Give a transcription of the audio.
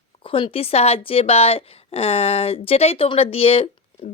খুন্তির সাহায্যে বা যেটাই তোমরা দিয়ে।